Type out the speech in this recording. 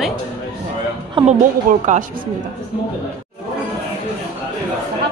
한번 먹어볼까 싶습니다.